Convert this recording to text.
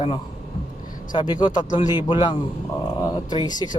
Ano. Sabi ko 3,000 lang, 3,600.